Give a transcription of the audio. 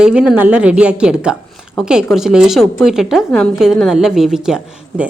ഗ്രേവിനെ നല്ല റെഡിയാക്കി എടുക്കാം. ഓക്കെ, കുറച്ച് ലേശം ഉപ്പ് ഇട്ടിട്ട് നമുക്കിതിനെ നല്ല വേവിക്കാം. ഇതേ.